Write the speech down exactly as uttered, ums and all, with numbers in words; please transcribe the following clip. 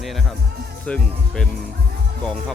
นี่นะครับ ซึ่งเป็นกองผ้า